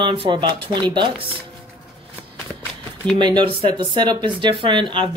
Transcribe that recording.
For about 20 bucks. You may notice that the setup is different. I've